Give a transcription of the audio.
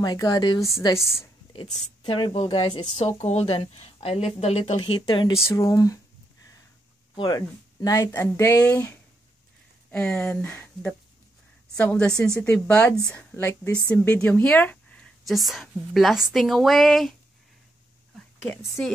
My god, it was this, it's terrible, guys. It's so cold, and I left the little heater in this room for night and day, and some of the sensitive buds like this cymbidium here just blasting away. I can't see.